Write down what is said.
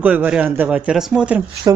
Другой вариант давайте рассмотрим, что